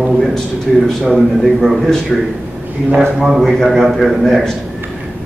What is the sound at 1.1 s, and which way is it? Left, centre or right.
Speech, centre.